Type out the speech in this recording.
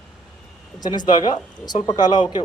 ಜನಿಸಿದಾಗ ಸ್ವಲ್ಪ ಕಾಲ ಅವಕ್ಕೆ.